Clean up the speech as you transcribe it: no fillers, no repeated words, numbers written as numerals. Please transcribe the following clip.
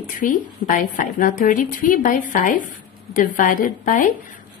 3 by 5. Now 33 by 5 divided by